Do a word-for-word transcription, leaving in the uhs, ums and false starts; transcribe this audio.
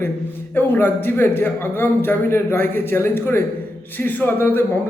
এবং রাজীবের যে আগাম জামিনের রায়কে চ্যালেঞ্জ করে শীর্ষ আদালতে মামলা।